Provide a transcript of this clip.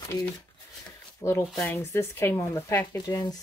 Few little things. This came on the packaging,